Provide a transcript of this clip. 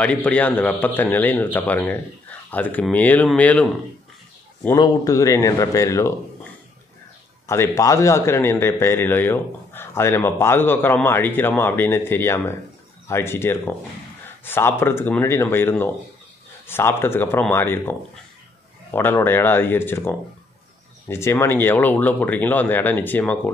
படிப்படியாக அந்த வெப்பத்தை நிலைநிறுத்த பாருங்கள். அதுக்கு மேலும் மேலும் உணவூட்டுகிறேன் என்ற பெயரிலோ, அதை பாதுகாக்கிறேன் என்ற பெயரிலேயோ, அதை நம்ம பாதுகாக்கிறோமா அழிக்கிறோமா அப்படின்னு தெரியாமல் அழிச்சிட்டே இருக்கோம். சாப்பிட்றதுக்கு முன்னாடி நம்ம இருந்தோம், சாப்பிட்டதுக்கப்புறம் மாறி இருக்கோம், உடலோட எடை அதிகரிச்சிருக்கோம். நிச்சயமாக நீங்கள் எவ்வளோ உள்ளே போட்டிருக்கீங்களோ அந்த இடம் நிச்சயமாக கூடும்.